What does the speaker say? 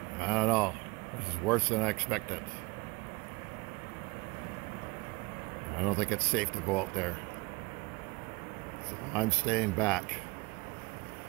I don't know. This is worse than I expected. I don't think it's safe to go out there. So I'm staying back.